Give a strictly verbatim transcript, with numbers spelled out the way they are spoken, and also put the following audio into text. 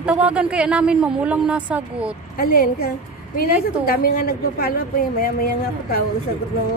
Tawagan kaya namin, ma'am, walang nasagot. Alin ka? May nasa dami nga nagpa-follow up eh. Maya-maya nga ako tawag sagot ng.